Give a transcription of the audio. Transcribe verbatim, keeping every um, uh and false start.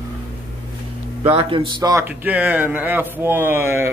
Back in stock again, F one.